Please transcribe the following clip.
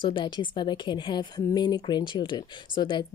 So that his father can have many grandchildren, so that.